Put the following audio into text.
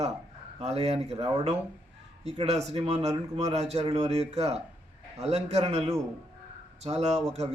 ఆలయానికి రావడం, ఇక్కడ శ్రీమాన్ అరుణ్ కుమార్ ఆచార్యుల వారి యొక్క అలంకరణలు చాలా ఒక.